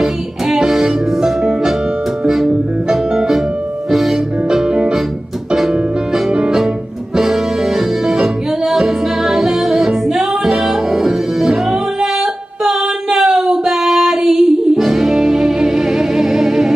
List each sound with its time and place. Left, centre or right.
0.0 s music: centre
4.6 s music: centre
7.2 s music: centre